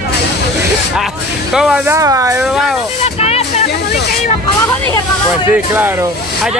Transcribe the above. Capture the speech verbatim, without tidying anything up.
¿Cómo andaba, hermano? Yo no iba a caer, pero como vi que iba para abajo, dije para abajo. Pues sí, claro. Hay que